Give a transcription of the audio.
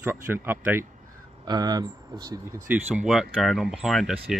Construction update. Obviously you can see some work going on behind us here.